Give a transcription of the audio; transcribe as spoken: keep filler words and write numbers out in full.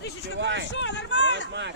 Хорошо, нормально. Макс.